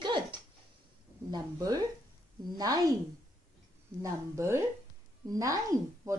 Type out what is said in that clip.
Good. Number 9. Number 9. What